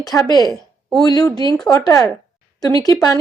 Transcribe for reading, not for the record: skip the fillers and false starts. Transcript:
খাবে? Will you drink water? তুমি কি পানি